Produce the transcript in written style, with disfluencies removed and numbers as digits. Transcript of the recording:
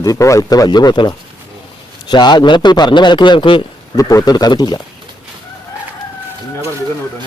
ഇതിപ്പോ വൈത്ത വലിയ പോത്തളാ. പക്ഷെ ആ നിങ്ങളിപ്പോ ഈ പറഞ്ഞ വിലക്ക് ഞങ്ങൾക്ക് ഇത് പോത്തെടുക്കാൻ പറ്റില്ല. ഞാൻ പറഞ്ഞിട്ട്.